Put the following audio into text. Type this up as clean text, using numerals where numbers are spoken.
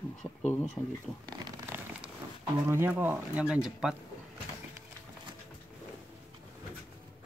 Pelurunya segitu. Pelurunya kok nyampe cepat.